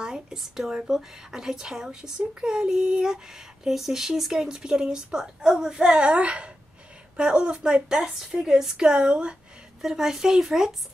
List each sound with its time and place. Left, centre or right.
0.0 s a sound: centre
0.4 s a woman's voice: centre
9.8 s speech: centre